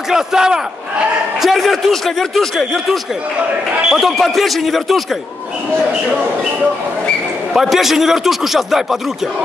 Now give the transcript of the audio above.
Красава! Теперь вертушкой, вертушкой, вертушкой. Потом по печени вертушкой. По печени вертушку сейчас дай под руки.